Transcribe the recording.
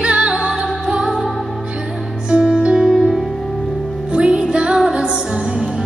Without a focus, without a sign.